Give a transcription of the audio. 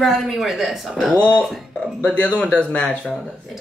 Rather me wear this on Valentine's Day. Well, but the other one does match Valentine's Day.